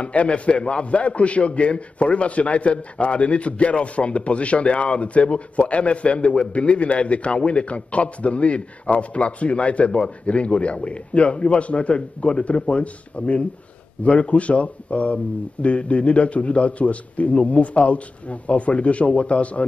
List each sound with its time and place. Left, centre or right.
0.0 s a man's voice: left